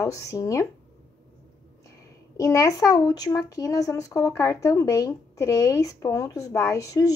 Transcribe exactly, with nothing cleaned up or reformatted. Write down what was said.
Alcinha. E nessa última aqui, nós vamos colocar também três pontos baixos.